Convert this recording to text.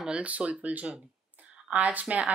Soulful journey. आज मैं।